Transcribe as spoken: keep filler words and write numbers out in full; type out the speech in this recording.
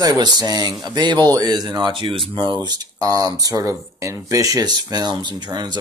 I was saying, Babel is Iñárritu's most um, sort of ambitious films in terms of